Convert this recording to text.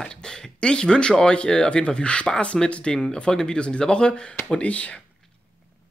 Ich wünsche euch auf jeden Fall viel Spaß mit den folgenden Videos in dieser Woche und ich